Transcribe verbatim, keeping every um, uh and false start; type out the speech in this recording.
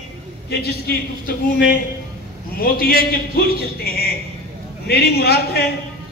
कि जिसकी गुफ्तगू में मोतिये के फूल खिलते हैं। मेरी मुराद है।